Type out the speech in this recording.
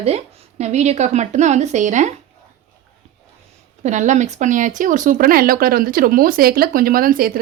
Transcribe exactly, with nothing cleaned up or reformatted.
நான் வீடியோக்காக மட்டும்தான் வந்து செய்கிறேன். இப்போ நல்லா மிக்ஸ் பண்ணியாச்சு. ஒரு சூப்பரான எல்லோ கலர் வந்துச்சு. ரொம்பவும் சேர்க்கல, கொஞ்சமாக தான் சேர்த்து.